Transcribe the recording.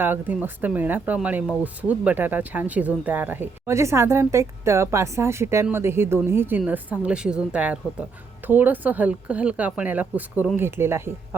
अगदी मस्त मिळण्याप्रमाणे मऊसूद बटाटा छान शिजून तयार आहे. म्हणजे साधारणतः एक 5-6 शिट्यांमध्ये हे दोन्ही जिन्नस चांगलं शिजून तयार होतं. थोडंसं हलकं हलकं आपण याला कुस्करून घेतलेलं आहे.